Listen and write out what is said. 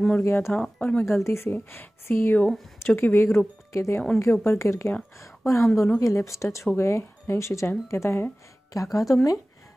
मुड़ गया था और मैं गलती से CEO जो कि वे ग्रुप के थे उनके ऊपर गिर गया और हम दोनों के लिप्स टच हो गए। लिंग शिचन कहता है, क्या कहा तुमने?